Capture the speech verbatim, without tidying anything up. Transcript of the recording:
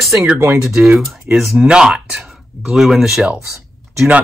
First thing you're going to do is not glue in the shelves. Do not.